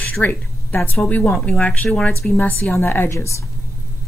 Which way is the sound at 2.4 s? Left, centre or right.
Left.